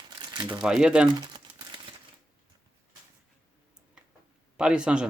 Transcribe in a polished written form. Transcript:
2-1. Paris Saint-Germain.